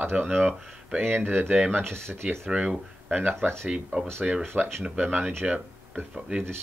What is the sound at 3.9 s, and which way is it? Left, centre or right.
Speech, right.